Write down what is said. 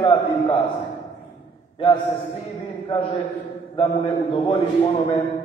Vratim prazne. Ja se stidim, kaže, da mu ne udovoljim onome.